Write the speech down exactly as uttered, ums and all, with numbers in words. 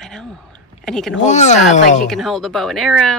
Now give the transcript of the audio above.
I know. And he can hold stuff, like he can hold a bow and arrow.